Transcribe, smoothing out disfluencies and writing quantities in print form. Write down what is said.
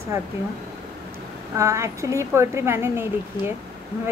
चाहती हूँ। एक्चुअली ये पोइट्री मैंने नहीं लिखी है।